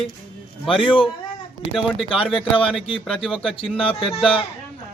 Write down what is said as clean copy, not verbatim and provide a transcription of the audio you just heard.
మరియు ఇటువంటి కార్యక్రమానికి ప్రతి ఒక్క చిన్న పెద్ద.